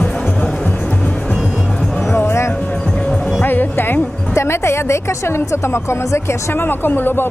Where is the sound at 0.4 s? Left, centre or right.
Left.